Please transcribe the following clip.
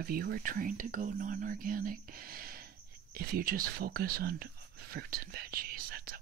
If you are trying to go non-organic, if you just focus on fruits and veggies, that's